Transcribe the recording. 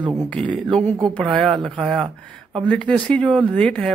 लोगों के लिए, लोगों को पढ़ाया लिखाया। अब लिटरेसी जो रेट है।